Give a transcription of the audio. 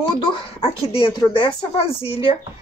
Tudo aqui dentro dessa vasilha.